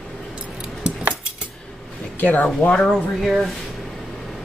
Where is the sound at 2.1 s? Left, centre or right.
Left.